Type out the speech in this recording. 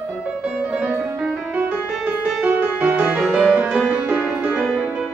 (no speech)